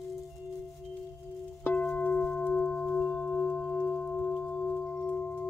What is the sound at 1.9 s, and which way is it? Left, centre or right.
Singing bowl, left.